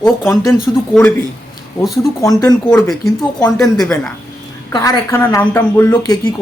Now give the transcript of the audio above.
ও content শুধু করবে, ও শুধু কন্টেন্ট করবে, কিন্তু ও কন্টেন্ট দেবে না। কার একখানা নাম টাম বললো, কে কী।